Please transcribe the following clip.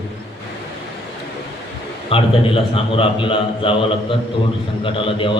अडचणीला सामोरं आपल्याला जावं लागतं, तोंड संकटाला द्यावं.